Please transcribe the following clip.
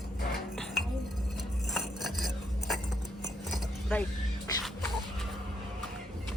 Right.